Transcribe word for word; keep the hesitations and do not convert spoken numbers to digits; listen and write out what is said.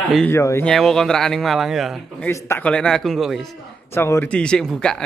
Iya, nyewa kontrakan ning Malang ya. Wis tak golekno aku kok wis. Songgoriti sik buka.